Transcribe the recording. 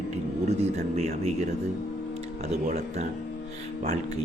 வீட்டின் உறுதி தன்மை அமைகிறது. அதுபோலத்தான் வாழ்க்கை.